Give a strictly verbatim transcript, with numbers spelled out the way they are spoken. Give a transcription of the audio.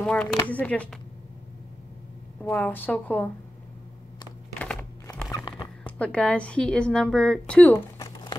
More of these. These are just, wow, so cool. Look, guys, he is number two.